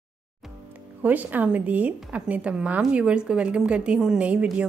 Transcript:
खुश आमदीद, अपने तमाम व्यूअर्स को welcome करती हूँ नई वीडियो।